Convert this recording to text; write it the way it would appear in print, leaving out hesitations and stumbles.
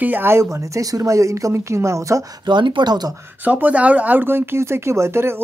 केही आयो भने चाहिँ सुरुमा यो इन्कमिङ क्युमा आउँछ र अनि पठाउँछ। Suppose outgoing Q चाहिँ के भयो त?